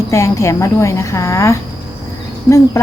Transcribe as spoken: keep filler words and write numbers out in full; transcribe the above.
แตงแถมมาด้วยนะคะ นึ่งปลา